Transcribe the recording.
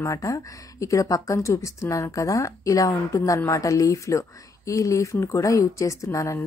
అనమాట. ఇక్కడ పక్కన చూపిస్తున్నాను కదా, ఇలా ఉంటుందన్నమాట లీఫ్లు. ఈ లీఫ్ని కూడా యూజ్ చేస్తున్నానండి.